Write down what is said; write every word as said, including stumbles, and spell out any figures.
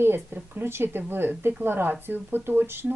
Реєстр включити в декларацію поточну.